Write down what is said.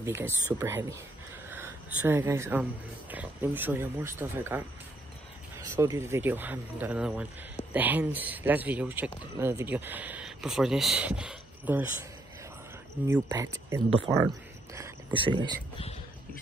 Guys, super heavy. So yeah, guys, let me show you more stuff I got. I showed you the video, the another one. The hens, last video, check another video before this. There's new pet in the farm. Let me show you guys.